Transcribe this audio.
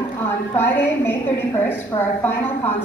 On Friday, May 31st for our final concert.